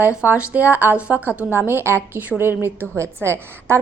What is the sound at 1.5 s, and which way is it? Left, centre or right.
A woman's voice, right.